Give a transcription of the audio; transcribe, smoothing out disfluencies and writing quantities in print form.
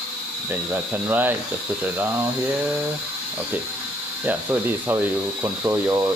Then if I turn right, just push it down here. Okay, yeah, so this is how you control your